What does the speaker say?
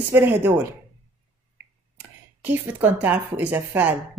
بالنسبة لهدول كيف بدكم تعرفوا إذا فعل؟